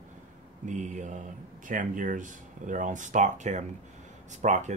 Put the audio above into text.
The cam gears, they're on stock cam sprocket.